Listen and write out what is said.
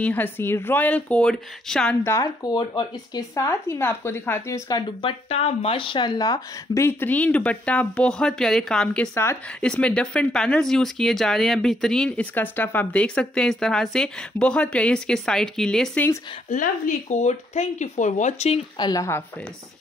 हसी royal coat, शानदार coat. और इसके साथ ही मैं आपको दिखाती हूँ इसका दुपट्टा, माशाल्लाह बेहतरीन दुपट्टा, बहुत प्यारे काम के साथ। इसमें different panels use किए जा रहे हैं, बेहतरीन इसका स्टफ आप देख सकते हैं इस तरह से, बहुत प्यारी इसके साइड की lacings, lovely coat. Thank you for watching, अल्लाह हाफिज़।